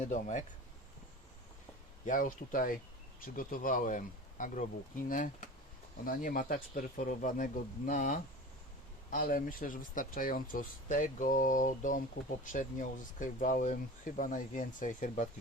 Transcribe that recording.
Domek. Ja już tutaj przygotowałem agrowłókninę. Ona nie ma tak sperforowanego dna, ale myślę, że wystarczająco. Z tego domku poprzednio uzyskiwałem chyba najwięcej herbatki.